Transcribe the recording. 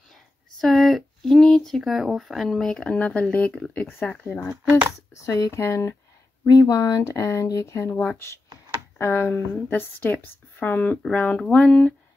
So you need to go off and make another leg exactly like this, so you can rewind and you can watch the steps from round one.